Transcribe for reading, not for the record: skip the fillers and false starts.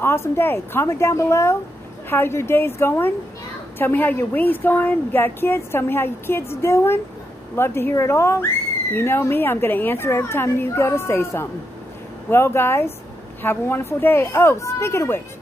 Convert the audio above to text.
Awesome day. Comment down below how your day's going. Tell me how your week's going. You got kids? Tell me how your kids are doing. Love to hear it all. You know me, I'm going to answer every time you go to say something. Well, guys, have a wonderful day. Oh, speaking of which,